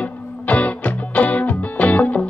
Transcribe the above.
(no speech)